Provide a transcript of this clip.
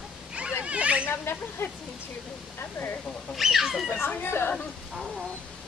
She's like, yeah, my mom never lets me do this ever. This is awesome.